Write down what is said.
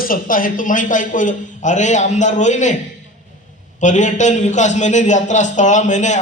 सत्ता है तुम्हारी काई कोई, अरे आमदार रोई ने पर्यटन विकास मैंने यात्रा स्थळा मैंने।